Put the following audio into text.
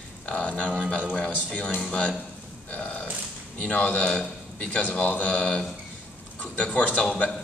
Not only by the way I was feeling, but you know, because of all the course double.